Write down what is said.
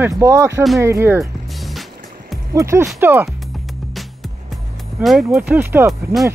Nice box I made here. What's this stuff? All right, what's this stuff? Nice.